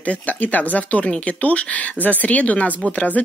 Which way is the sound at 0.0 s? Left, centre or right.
Left.